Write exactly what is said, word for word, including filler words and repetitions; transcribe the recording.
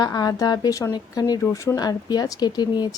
আদা, বেশ অনেকখানি রসুন আর পেঁয়াজ কেটে নিয়েছি।